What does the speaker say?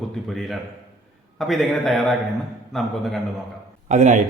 കുത്തിപ്പൊരിയിലാണ്. അപ്പോൾ ഇതെങ്ങനെ തയ്യാറാക്കണമെന്ന് നമുക്കൊന്ന് കണ്ടു നോക്കാം. അതിനായിട്ട്